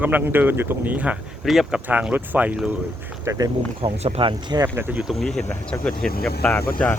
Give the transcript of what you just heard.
กำลังเดินอยู่ตรงนี้ค่ะ เรียบกับทางรถไฟเลย แต่ในมุมของสะพานแคบเนี่ยจะอยู่ตรงนี้เห็นนะถ้าเกิดเห็นกับตาก็จะ